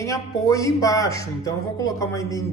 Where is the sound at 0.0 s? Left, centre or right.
Centre.